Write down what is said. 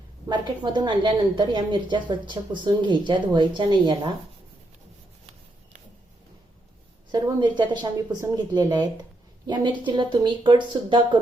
मार्केटमधून आणल्यानंतर या मिरच्या स्वच्छ पुसून घ्यायच्या, धुवायच्या नाही याला. सर्व मिरच्या तशा मी पुसून घेतलेल्या आहेत. या मिरचीला तुम्ही कटसुद्धा करून.